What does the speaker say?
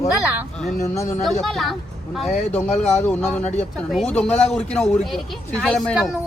దొంగలా? నేను ఉన్నది ఉన్నట్టు దొంగలా? చెప్తున్నా. ఏ దొంగలు కాదు, ఉన్నది ఉన్నట్టు చెప్తున్నా. నువ్వు దొంగలాగా ఉరికినావు ఊరికి. ఏడికి? నా ఇష్టం. శ్రీశైలం పోయినావు. నువ్వు.